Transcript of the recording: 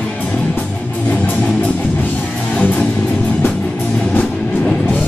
(no speech)